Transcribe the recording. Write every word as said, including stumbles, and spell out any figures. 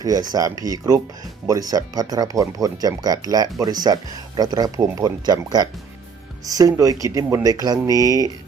เครือ สาม พี กรุ๊ป บริษัทภัทรพรพลจำกัด และบริษัทรัตนภูมิพลจำกัด ซึ่งโดยกิจนิมนต์ในครั้งนี้